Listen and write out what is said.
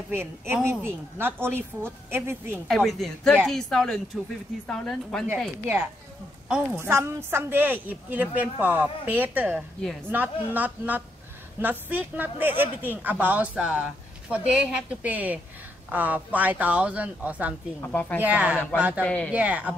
Everything, not only food, everything. Everything. 30,000 to 50,000 one day. Yeah. Oh, Some day if elephant for better. Not sick, not late, everything about for they have to pay 5,000 or something. About 5,000 one day. Yeah.